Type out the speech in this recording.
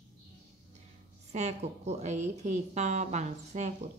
Xe của cô ấy thì to bằng xe của.